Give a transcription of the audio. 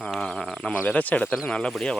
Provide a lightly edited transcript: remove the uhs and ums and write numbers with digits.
நம்ம விதைச்ச இடத்துல நல்லபடியாக.